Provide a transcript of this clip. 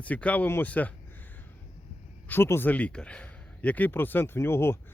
Цікавимося, що то за лікар, який процент в нього.